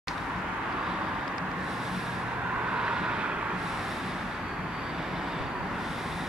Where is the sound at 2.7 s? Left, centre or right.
Right.